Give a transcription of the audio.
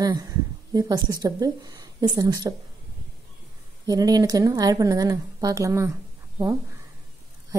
இது first step, இது second step. இரண்டு என்ன செய்யணும்? ஆட் பண்ண தானே, பார்க்கலாமா? அப்போ.